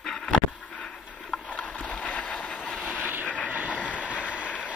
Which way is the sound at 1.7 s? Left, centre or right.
Left.